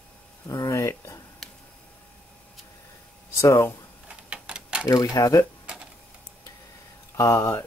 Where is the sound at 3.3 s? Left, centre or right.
Left.